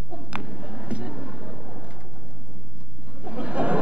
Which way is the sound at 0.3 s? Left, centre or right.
Right.